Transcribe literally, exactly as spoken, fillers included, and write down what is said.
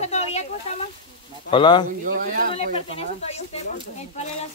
Todavía, ¿cómo estamos? Hola. No le pertenece todavía a usted. El palo de la